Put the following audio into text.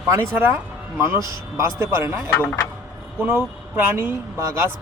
পানি ছাড়া মানুষ বাঁচতে পারে না এবং কোনো প্রাণী বা গাছ।